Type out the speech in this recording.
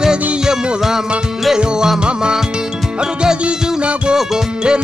Kethiye muthama leo wa mama. Atukethithi na koko.